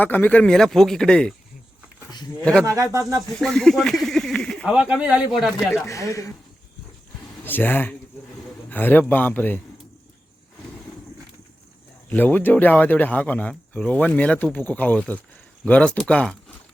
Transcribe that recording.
कमी कर मेला फूक इकडे. मागासपासून फुकून फुकून हवा कमी झाली पोटातली आता. शा, अरे बाप रे, लवूच जेवढी हवा तेवढी हा कोणा रोवन मेला तू फुको खाऊ होतस गरज तुका.